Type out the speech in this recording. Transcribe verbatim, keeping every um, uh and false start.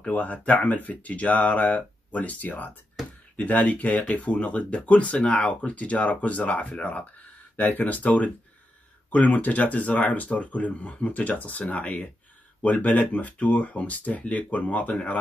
قواها تعمل في التجارة والاستيراد، لذلك يقفون ضد كل صناعة وكل تجارة وكل زراعة في العراق. لذلك نستورد كل المنتجات الزراعية ونستورد كل المنتجات الصناعية، والبلد مفتوح ومستهلك، والمواطن العراقي.